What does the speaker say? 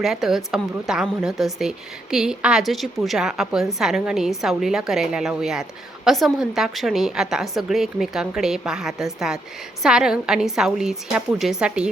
तेवढ्यातच अमृता म्हणत असते की आजची पूजा आपण सारंग आणि सावलीला करायला लावूयात. असं म्हणता क्षणी आता सगळे एकमेकांकडे पाहत असतात. सारंग आणि सावलीच ह्या पूजेसाठी.